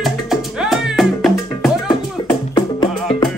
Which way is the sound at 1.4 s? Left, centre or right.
Centre.